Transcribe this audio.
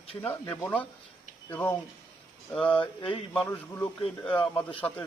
না, নেব না। এবং এই মানুষগুলোকে আমাদের সাথে।